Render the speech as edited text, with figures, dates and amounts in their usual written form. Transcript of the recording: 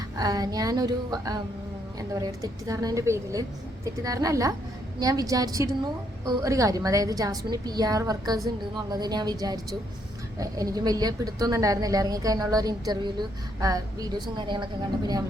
ഞാനൊരു എന്താ പറയുക, ഒരു തെറ്റിദ്ധാരണേന്റെ പേരിൽ, തെറ്റിദ്ധാരണ അല്ല, ഞാൻ വിചാരിച്ചിരുന്നു ഒരു കാര്യം, അതായത് ജാസ്മിന് PR workers ഉണ്ട് എന്നുള്ളത് ഞാൻ വിചാരിച്ചു. എനിക്കും വലിയ പിടുത്തമൊന്നും ഉണ്ടായിരുന്നില്ല. ഇറങ്ങിക്കഴിഞ്ഞുള്ള ഒരു ഇന്റർവ്യൂവിൽ വീഡിയോസും കാര്യങ്ങളൊക്കെ കണ്ടപ്പോൾ ഞാൻ